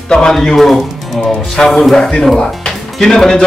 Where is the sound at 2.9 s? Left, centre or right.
Centre.